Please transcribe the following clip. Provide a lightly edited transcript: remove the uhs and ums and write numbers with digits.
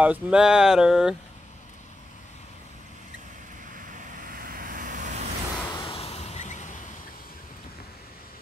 Lives Matter.